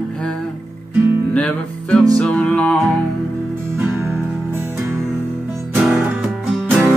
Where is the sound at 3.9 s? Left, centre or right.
Right.